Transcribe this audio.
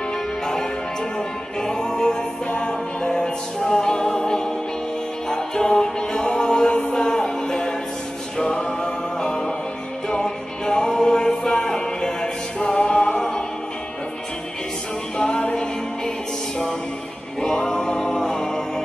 I don't know if I'm that strong. I don't know if I'm that strong. Don't know if I'm that strong enough to be somebody you need someone.